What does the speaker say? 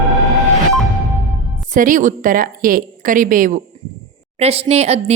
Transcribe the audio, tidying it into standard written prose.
ಸರಿ ಉತ್ತರ ಎ ಕರಿಬೇವು. ಪ್ರಶ್ನೆ 17.